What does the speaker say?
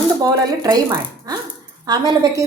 ಒಂದು ಬೌಲಲ್ಲಿ ಟ್ರೈ ಮಾಡಿ. ಆಮೇಲೆ ಬೇಕಿದ್ರೆ.